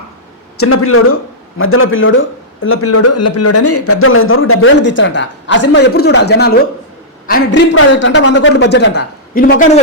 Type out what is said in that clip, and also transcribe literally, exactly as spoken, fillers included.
చిన్న పిల్లోడు, మధ్యలో పిల్లోడు, ఇళ్ళ పిల్లోడు, ఇళ్ళ పిల్లోడు అని పెద్దోళ్ళు అయినంత వరకు డెబ్బై ఏళ్ళు తెచ్చారంట. ఆ సినిమా ఎప్పుడు చూడాలి జనాలు? ఆయన డ్రీమ్ ప్రాజెక్ట్ అంట, వంద కోట్ల బడ్జెట్ అంట. ఈయన మొఖాన్ని.